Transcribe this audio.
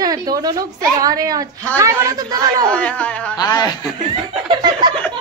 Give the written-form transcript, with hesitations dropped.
दोनों लोग सजा रहे हैं आज। हाय बोलो तुम दोनों लोग। हाय।